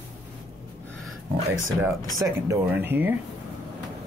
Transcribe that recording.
We'll exit out the second door in here.